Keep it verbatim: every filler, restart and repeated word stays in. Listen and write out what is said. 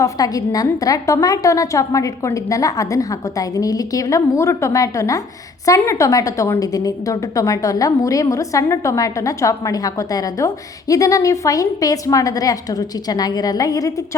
Soft ಆಗಿದ ನಂತರ ಟೊಮ್ಯಾಟೊನ chop ಮಾಡಿ ಇಟ್ಕೊಂಡಿದ್ನಲ್ಲ, ಅದನ್ನು ಹಾಕೋತಾ ಇದ್ದೀನಿ. ಇಲ್ಲಿ ಕೇವಲ ಮೂರು ಟೊಮ್ಯಾಟೊನ, ಸಣ್ಣ ಟೊಮ್ಯಾಟೊ ತೊಗೊಂಡಿದ್ದೀನಿ, ದೊಡ್ಡ ಟೊಮ್ಯಾಟೊ ಅಲ್ಲ, ಮೂರೇ ಮೂರು ಸಣ್ಣ ಟೊಮ್ಯಾಟೊನ ಚಾಪ್ ಮಾಡಿ ಹಾಕೋತಾ ಇರೋದು. ಇದನ್ನು ನೀವು ಫೈನ್ ಪೇಸ್ಟ್ ಮಾಡಿದ್ರೆ ಅಷ್ಟು ರುಚಿ ಚೆನ್ನಾಗಿರಲ್ಲ. ಈ ರೀತಿ.